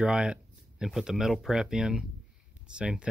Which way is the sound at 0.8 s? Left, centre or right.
Centre.